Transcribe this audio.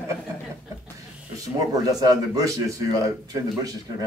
There's some more birds outside in the bushes who I trimmed the bushes because